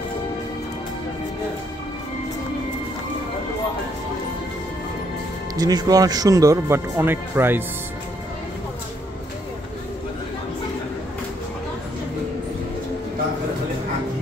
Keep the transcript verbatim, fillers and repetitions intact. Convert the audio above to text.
জিনিসগুলো অনেক সুন্দর, বাট অনেক প্রাইস।